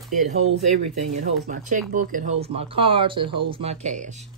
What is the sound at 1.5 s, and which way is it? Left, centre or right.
Speech, right.